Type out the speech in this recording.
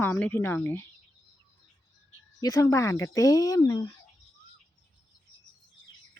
อมเลยพี่น้องนี่ อยู่เทิงบ้านก็เต็มหนึ่ง